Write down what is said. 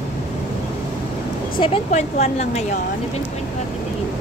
7.1 lang ngayon. 7.1.